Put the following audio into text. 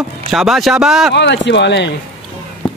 शाबाश शाबाश, बहुत अच्छी बॉल है।